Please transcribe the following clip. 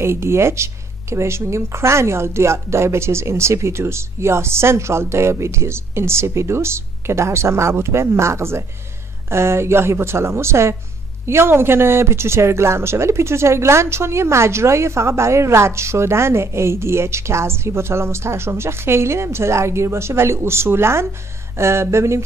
ADH که بهش می‌گیم cranial diabetes insipidus یا central diabetes insipidus که در هر مربوط به مغزه یا هیپوتالاموسه یا ممکنه pituitary gland باشه. ولی pituitary gland چون یه مجرای فقط برای رد شدن ADH که از هیپوتالاموس ترشح می‌شه، خیلی نمی‌تونه درگیر باشه، ولی اصولا ببینیم.